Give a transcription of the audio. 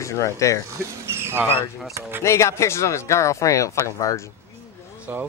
Right there. Virgin. That's old. Then he got pictures of his girlfriend, fucking virgin. So.